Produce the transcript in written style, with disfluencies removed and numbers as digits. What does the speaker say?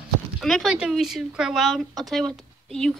I may play WWE Super Card Wild. I'll tell you what, you.